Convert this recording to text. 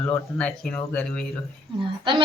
લોટ નાખીને વઘારી વૈરો. તમે.